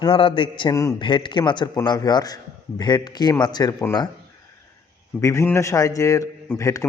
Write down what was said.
আপনারা দেখছেন ভেটকি মাছের পোনা ভিউয়ার্স, ভেটকি মাছের পোনা, বিভিন্ন সাইজের ভেটকি।